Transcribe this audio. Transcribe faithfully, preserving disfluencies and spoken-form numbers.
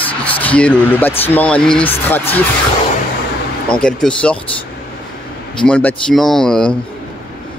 Ce qui est le, le bâtiment administratif, en quelque sorte, du moins le bâtiment euh,